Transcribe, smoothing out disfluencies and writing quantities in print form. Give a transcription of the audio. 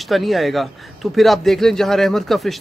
नहीं आएगा। तो फिर आप देख लें जहाँ रहमत का फरिश्ता।